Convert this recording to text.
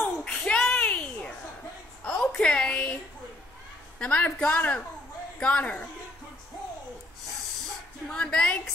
Okay! Okay. That might have got her. Come on, Banks.